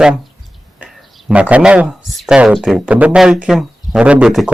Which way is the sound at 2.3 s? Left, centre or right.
Centre.